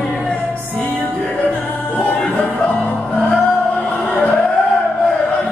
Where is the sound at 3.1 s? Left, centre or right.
Left.